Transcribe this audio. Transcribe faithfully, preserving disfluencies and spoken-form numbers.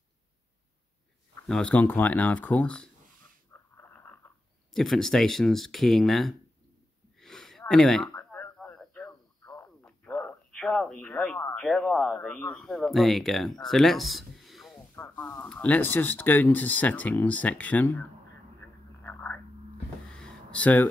Oh, it's gone quiet now, of course. Different stations keying there. Anyway, Charlie eight J R, there you go. So let's let's just go into settings section. So